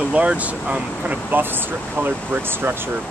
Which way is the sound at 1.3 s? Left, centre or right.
Right.